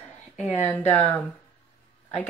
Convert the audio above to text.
And I